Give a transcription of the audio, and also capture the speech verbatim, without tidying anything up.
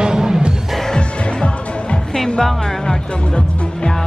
Geen banger hart dan dat van jou.